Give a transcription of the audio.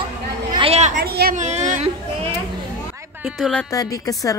Ayo. Kali ya, Mak. Itulah tadi keseruan.